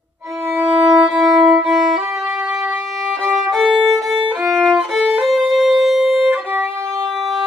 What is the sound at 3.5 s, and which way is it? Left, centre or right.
Violin, centre.